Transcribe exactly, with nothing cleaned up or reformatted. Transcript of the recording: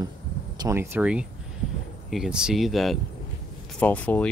twenty-three. You can see that fall foliage.